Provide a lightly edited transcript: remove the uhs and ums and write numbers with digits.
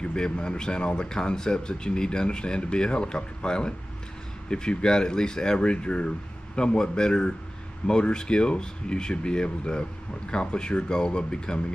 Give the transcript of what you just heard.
You'll be able to understand all the concepts that you need to understand to be a helicopter pilot. If you've got at least average or somewhat better motor skills, you should be able to accomplish your goal of becoming